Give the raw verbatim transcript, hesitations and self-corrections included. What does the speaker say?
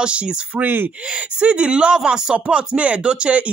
She's free. See the love and support May Edochie.